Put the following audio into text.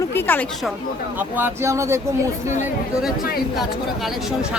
কি কালেকশন? আপু, আজকে আমরা দেখবো মুসলিমের ভিতরে চিকেন কাজ করা কালেকশন।